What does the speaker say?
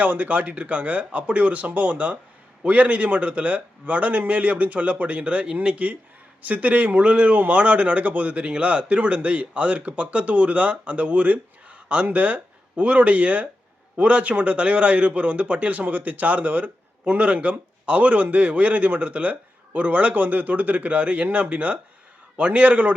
வந்து காட்டிட்டு இருக்காங்க. அப்படி ஒரு சம்பவம் தான் உயர் நீதிமன்றத்தில் வடநெம்மேலி அப்படின்னு சொல்லப்படுகின்ற இன்னைக்கு சித்திரை முழுநிலவு மாநாடு நடக்க போகுது தெரியுங்களா, திருவிடந்தை. அதற்கு பக்கத்து ஊர் தான் அந்த ஊர். அந்த ஊருடைய ஊராட்சி மன்ற தலைவராக இருப்பவர் வந்து பட்டியல் சமூகத்தை சார்ந்தவர் பொன்னுரங்கம். அவர் வந்து உயர்நீதிமன்றத்தில் ஒரு வழக்கு வந்து தொடுத்திருக்கிறாரு. என்ன அப்படின்னா, வன்னியர்களுடைய